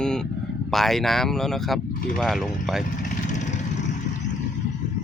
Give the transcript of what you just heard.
ปลายน้ำแล้วนะครับ ที่ว่าลงไป